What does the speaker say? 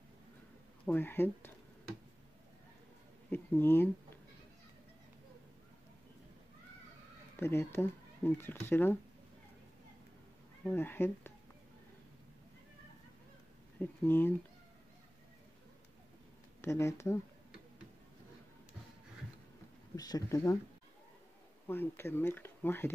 1 2 3 من سلسلة، 1 2 3 بالشكل ده. وهنكمل 1.